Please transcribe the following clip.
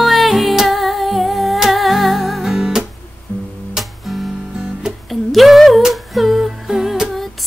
Way I am. And you.